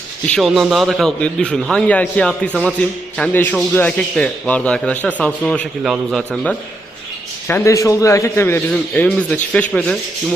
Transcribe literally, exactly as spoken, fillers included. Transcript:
Dişi ondan daha da kalıplıydı. Düşün. Hangi erkeğe attıysam atayım. Kendi eşi olduğu erkek de vardı arkadaşlar. Samsun'dan o şekilde aldım zaten ben. Kendi eşi olduğu erkekle bile bizim evimizde çiftleşmedi.